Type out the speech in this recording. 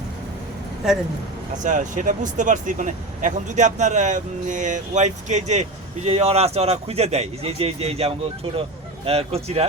আচ্ছা, সেটা বুঝতে পারছি। মানে এখন যদি আপনার ওয়াইফকে যে ওরা আছে, ওরা খুঁজে দেয়, এই যে আমাদের ছোট কচিরা।